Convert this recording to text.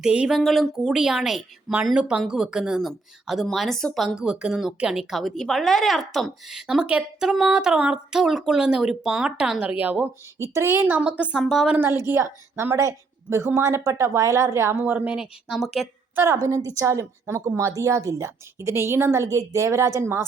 ദൈവങ്ങളും കൂടിയാണ് മണ്ണ് പങ്കുവെക്കുന്നതെന്നും അത് മനസ്സ് പങ്കുവെക്കുന്നതെന്നൊക്കെയാണ് ഈ കവിത. ഈ വളരെ അർത്ഥം നമുക്ക് എത്രമാത്രം അർത്ഥം ഉൾക്കൊള്ളുന്ന ഒരു പാട്ടാണെന്നറിയാവോ? ഇത്രയും നമുക്ക് സംഭാവന നൽകിയ നമ്മുടെ ബഹുമാനപ്പെട്ട വയലാർ രാമവർമ്മേനെ നമുക്ക് എത്ര അഭിനന്ദിച്ചാലും നമുക്ക് മതിയാകില്ല. ഇതിന് ഈണം നൽകിയ ദേവരാജൻ.